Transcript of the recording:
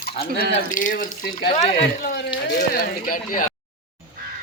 அண்ணன் அப்படியே ஒரு சீன் காட்டி, அப்படியே ஒரு ரவுண்டு காட்டி.